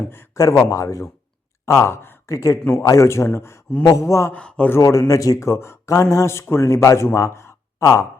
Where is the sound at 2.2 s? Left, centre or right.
Left.